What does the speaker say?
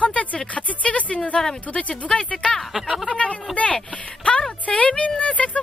컨텐츠를 같이 찍을 수 있는 사람이 도대체 누가 있을까? 라고 생각했는데 바로 재밌는 섹스.